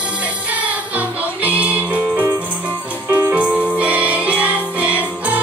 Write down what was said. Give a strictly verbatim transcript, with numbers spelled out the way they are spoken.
Un pescado como mí se le acercó.